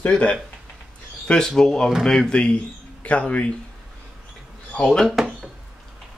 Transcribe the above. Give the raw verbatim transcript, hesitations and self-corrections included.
Do that. First of all, I remove the cutlery holder.